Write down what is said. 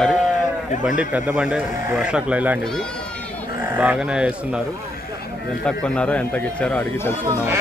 ఈ బండి పెద్ద బండి, అశోక్ లైలాండ్. ఇది బాగానే వేస్తున్నారు. ఎంత కొన్నారో ఎంత ఇచ్చారో అడిగి తెలుసుకుందాం.